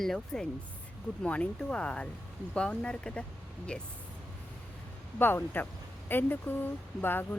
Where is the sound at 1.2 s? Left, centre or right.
Centre.